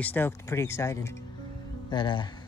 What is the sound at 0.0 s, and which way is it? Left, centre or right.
Speech, centre.